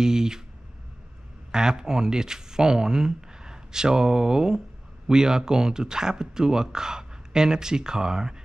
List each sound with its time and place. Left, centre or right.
0.0 s speech: right
1.5 s speech: right